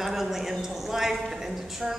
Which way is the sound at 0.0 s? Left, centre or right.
Centre.